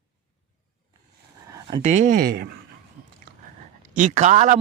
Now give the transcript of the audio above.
అంటే ఈ కాలం.